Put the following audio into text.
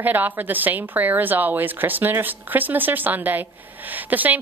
Had offered the same prayer as always, Christmas or Sunday, the same.